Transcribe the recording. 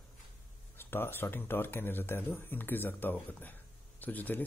Starting torque ಏನಿರುತ್ತೆ ಅದು increase ಆಗ್ತಾ ಹೋಗುತ್ತೆ. ಸೊ ಜೊತೆಲಿ.